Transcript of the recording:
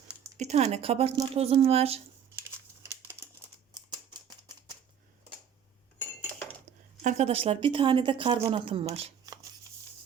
Bir tane kabartma tozum var. Arkadaşlar bir tane de karbonatım var.